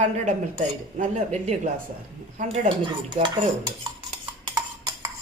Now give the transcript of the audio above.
100 ml തൈര്, നല്ല വലിയ ഗ്ലാസ്സായിരുന്നു. 100 ml കുടിക്കും, അത്രേ ഉള്ളൂ.